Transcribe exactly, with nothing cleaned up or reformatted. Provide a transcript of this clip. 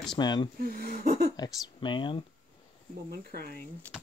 X-Men. X-Man. Woman crying.